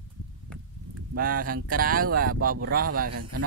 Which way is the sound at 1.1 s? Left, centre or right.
Right.